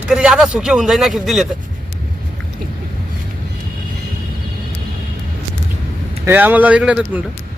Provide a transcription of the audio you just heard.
शेतकरी जादा सुखी होऊन जाईल ना दिले तर. हे आम्हाला इकडे एक मिनिट.